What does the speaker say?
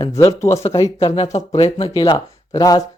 आणि जर तू असं काही करण्याचा प्रयत्न केला तर आज